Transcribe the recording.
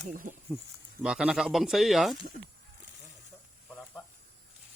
Baka nakaabang sa'yo yan. Wala pa.